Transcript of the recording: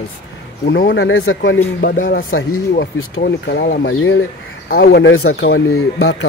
Unaona anaweza kuwa ni mbadala sahihi wa Fiston Kalala Mayele au anaweza kawa ni baka.